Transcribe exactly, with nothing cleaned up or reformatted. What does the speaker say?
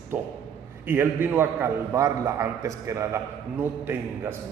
Y Él vino a calmarla antes que nada. No tengas.